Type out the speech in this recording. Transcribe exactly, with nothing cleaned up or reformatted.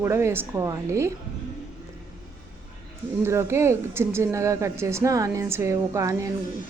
కూడా వేసుకోవాలి. ఇందులోకి చిన్న చిన్నగా కట్ చేసిన ఆనియన్స్, ఒక ఆనియన్.